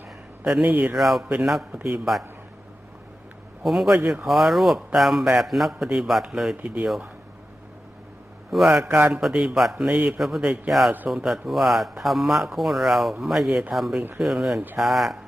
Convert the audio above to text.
แต่นี่เราเป็นนักปฏิบัติ ผมก็จะขอรวบตามแบบนักปฏิบัติเลยทีเดียว ว่าการปฏิบัตินี้พระพุทธเจ้าทรงตรัสว่าธรรมะของเราไม่ใช่ทำเป็นเครื่องเลื่อนช้า